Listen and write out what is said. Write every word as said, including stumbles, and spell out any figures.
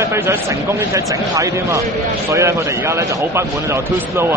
非常成功，兼且整體添啊！所以咧，佢哋而家咧就好不滿，就 too slow 啊！